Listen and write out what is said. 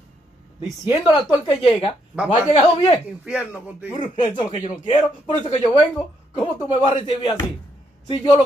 Diciéndole a todo el que llega, no ha llegado bien. Infierno contigo. Eso es lo que yo no quiero, por eso es que yo vengo. ¿Cómo tú me vas a recibir así? Si yo lo